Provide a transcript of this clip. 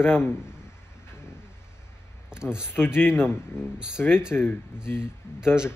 Прям в студийном свете даже.